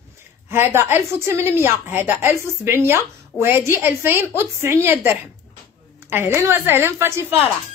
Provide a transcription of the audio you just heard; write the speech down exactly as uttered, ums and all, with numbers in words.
هذا ألف وثمنمية، هذا ألف وسبعمية، وهذه ألفين وتسعمية درهم. أهلا وسهلا فاتي فرح.